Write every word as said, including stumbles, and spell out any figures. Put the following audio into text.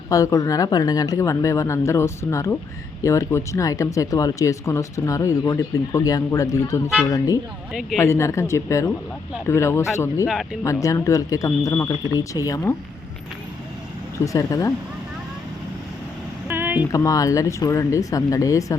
పదకొండున్నర పన్నెండు గంటలకి one by one అందరూ వస్తున్నారు. ఎవరికి వచ్చిన ఐటమ్స్ అయితే వాళ్ళు చేసుకొని వస్తున్నారు. ఇదిగోండి, ఇప్పుడు ఇంకో గ్యాంగ్ కూడా దిగుతుంది చూడండి. పదిన్నరకు అని చెప్పారు, ట్వెల్వ్ వస్తుంది. మధ్యాహ్నం ట్వెల్వ్కి అయితే అందరం అక్కడికి రీచ్ అయ్యాము. చూశారు కదా. ఇంకా మా అల్లరి చూడండి, సందడే.